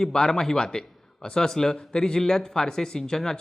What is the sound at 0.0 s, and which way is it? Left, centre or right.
Speech, centre.